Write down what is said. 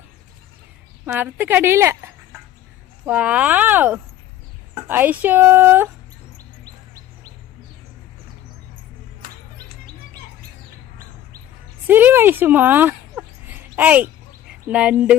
மரத்துக்கடியில். Wow ஐஷோ, சிரி வைஷுமா. ஐ நண்டு.